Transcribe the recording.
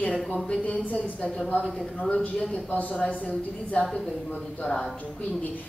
Competenze rispetto a nuove tecnologie che possono essere utilizzate per il monitoraggio. Quindi